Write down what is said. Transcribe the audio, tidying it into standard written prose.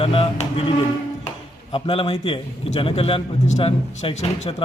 त्यांना दिली गेली. आपल्याला माहिती आहे की जनकल्याण प्रतिष्ठान शैक्षणिक क्षेत्रात.